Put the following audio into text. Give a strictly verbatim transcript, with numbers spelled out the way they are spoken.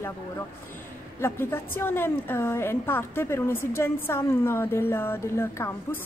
Lavoro. L'applicazione eh, parte per un'esigenza mh, del, del campus.